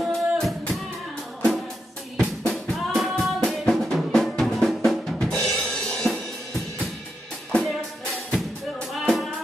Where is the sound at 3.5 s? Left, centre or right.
Centre.